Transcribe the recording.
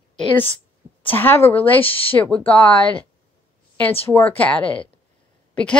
Is to have a relationship with God and to work at it. Because